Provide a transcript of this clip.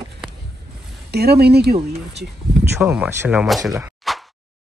13 महीने की हो गई है बच्ची। अच्छा माशाल्लाह माशाल्लाह।